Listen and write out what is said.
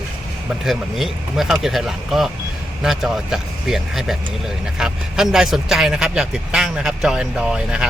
บันเทิงแบบนี้ เมื่อเข้าเกียร์ถอยหลังก็หน้าจอจะเปลี่ยนให้แบบนี้เลยนะครับ ท่านใดสนใจนะครับอยากติดตั้งนะครับจอ Android นะครับ